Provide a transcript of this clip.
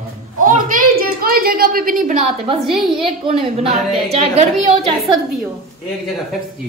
और कहीं कोई जगह पे भी नहीं बनाते, बस यही एक कोने में बनाते हैं, चाहे गर्मी हो चाहे सर्दी हो। एक जगह फिक्स की।